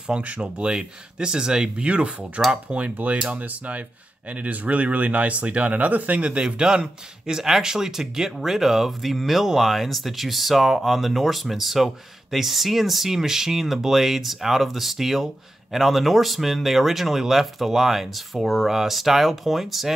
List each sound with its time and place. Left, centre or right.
0.0 s speech: right; by 19.9 s centre